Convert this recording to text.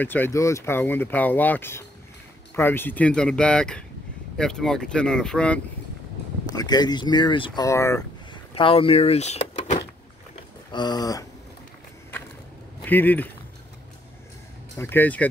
Right side doors, power window, power locks, privacy tint on the back, aftermarket tint on the front. Okay, these mirrors are power mirrors, heated. Okay, it's got